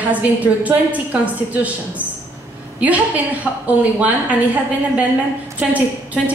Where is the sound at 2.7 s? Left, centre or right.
Centre.